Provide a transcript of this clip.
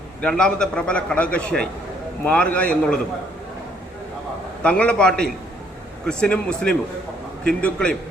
രണ്ടാമത്തെ പ്രബല ഘടകകക്ഷിയായി മാറുക എന്നുള്ളതും തങ്ങളുടെ പാർട്ടിയിൽ ക്രിസ്ത്യനും മുസ്ലിമും ഹിന്ദുക്കളെയും.